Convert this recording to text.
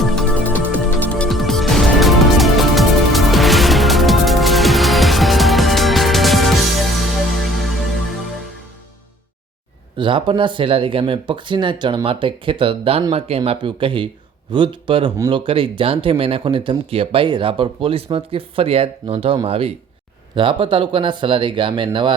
રાપરના સેલારી ગામે પક્ષીના ચણ માટે ખેતર દાનમાં કેમ આપ્યું કહી વૃદ્ધ પર હુમલો કરી જાનથી મારી નાખવાની ધમકી અપાઈ. રાપર પોલીસ મથકે ફરિયાદ નોંધવામાં આવી. રાપર તાલુકાના સલારી ગામે નવા